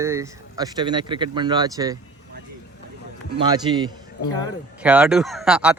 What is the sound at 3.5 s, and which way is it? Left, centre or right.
Speech, centre.